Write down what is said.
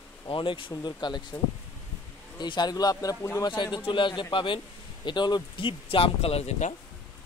অনেক সুন্দর কালেকশন। এই শাড়িগুলো আপনারা পূর্ণিমা শাড়িতে চলে আসলে পাবেন। এটা হলো ডিপ জাম কালার যেটা।